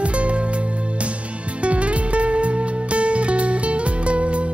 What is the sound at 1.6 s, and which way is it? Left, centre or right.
Music, right.